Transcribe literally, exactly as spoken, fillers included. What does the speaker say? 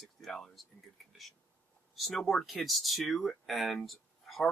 sixty dollars in good condition. Snowboard Kids two and Harvard.